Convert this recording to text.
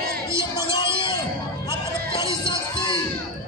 Yang mengalir akan menjadi saksi.